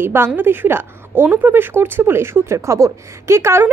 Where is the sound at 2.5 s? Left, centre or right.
Right.